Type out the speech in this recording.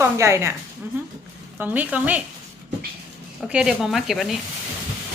ล่องใหญ่เนี่ยอือฮึกล่องนี้กล่องนี้ โอเค เดี๋ยวมามาเก็บอันนี้